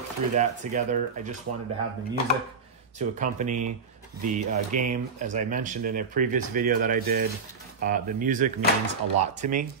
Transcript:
Through that together. I just wanted to have the music to accompany the game. As I mentioned in a previous video that I did, the music means a lot to me.